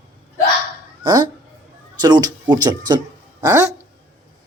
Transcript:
हां, चल उठ उठ, चल चल. हां.